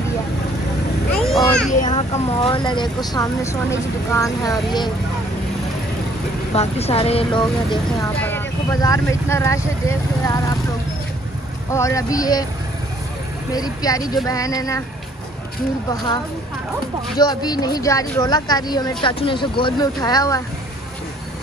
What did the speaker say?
और ये यहाँ का माहौल है, देखो सामने सोने की दुकान है और ये बाकी सारे लोग हैं। देखो यहाँ पर, देखो बाजार में इतना रश है, देख लो यार आप लोग। और अभी ये मेरी प्यारी जो बहन है ना नूर बहा, जो अभी नहीं जा रही, रोला कर रही है, मेरे चाचू ने उसे गोद में उठाया हुआ है।